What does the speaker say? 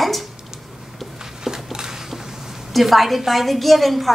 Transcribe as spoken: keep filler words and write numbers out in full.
Divided by the given part.